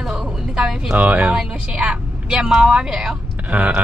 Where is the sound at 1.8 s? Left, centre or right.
Right.